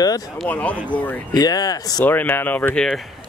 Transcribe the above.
Good? I want all the glory. Yes. Glory man over here.